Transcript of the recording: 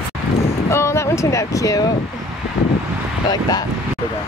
Oh, that one turned out cute. I like that.